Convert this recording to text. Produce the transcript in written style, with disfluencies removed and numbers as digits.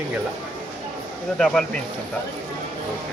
ಹಿಂಗೆಲ್ಲ. ಇದು double beans ಅಂತ.